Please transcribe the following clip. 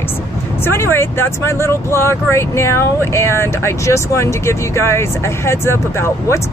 So anyway, that's my little blog right now, and I just wanted to give you guys a heads up about what's